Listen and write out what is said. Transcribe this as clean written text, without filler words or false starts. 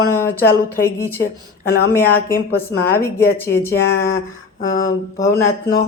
પણ ચાલુ થઈ ગઈ છે અને અમે આ કેમ્પસમાં આવી ગયા છીએ જ્યાં ભવનાથનો.